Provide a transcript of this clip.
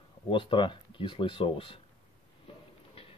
Остро-кислый соус.